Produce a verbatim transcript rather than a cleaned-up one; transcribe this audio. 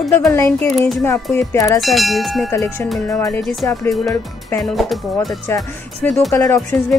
Double nine के range में आपको ये प्यारा सा हील्स में कलेक्शन मिलने वाले है, जिसे आप रेगुलर पहनोगे तो बहुत अच्छा है। इसमें दो कलर ऑप्शंस भी।